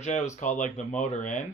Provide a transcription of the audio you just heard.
It was called like the Motor Inn.